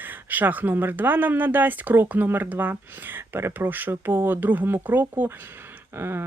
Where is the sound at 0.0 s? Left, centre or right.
Right.